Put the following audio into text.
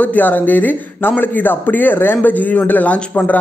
26ஆம் தேதி நம்மளுக்கு இது அப்படியே ரேம்பேஜ் ஈவெண்ட்டில் லான்ச் பண்ணுறாங்க.